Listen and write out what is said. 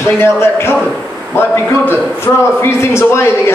Clean out that cupboard. Might be good to throw a few things away that you